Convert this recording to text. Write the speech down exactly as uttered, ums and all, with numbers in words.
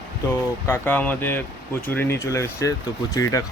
তো কাকা আমাদের কচুরি নিয়ে চলে এসেছে, তো কচুরিটা।